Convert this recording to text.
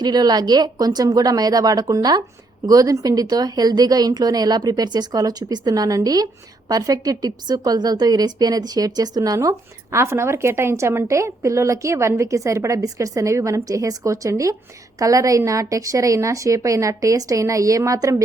లాగే కొంచెం కూడా మైదా వాడకుండా గోధుమ పిండితో హెల్తీగా ఇంట్లోనే ఎలా ప్రిపేర్ చేసుకోవాలో చూపిస్తున్నానండి. పర్ఫెక్ట్ టిప్స్ కొలతలతో ఈ రెసిపీ అనేది షేర్ చేస్తున్నాను. Half an hour కేటాయించామంటే పిల్లలకి 1 వీక్కి సరిపడా బిస్కెట్స్ అనేవి మనం చేసేసుకోవచ్చండి. కలర్ అయినా, టెక్స్చర్ అయినా, షేప్ అయినా, టేస్ట్ అయినా ఏమాత్రం.